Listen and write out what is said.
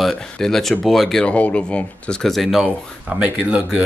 But they let your boy get a hold of them just because they know I make it look good.